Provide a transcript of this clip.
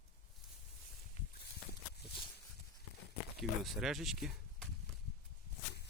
Такі в нього сережечки.